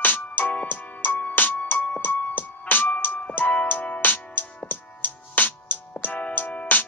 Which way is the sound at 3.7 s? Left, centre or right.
Left.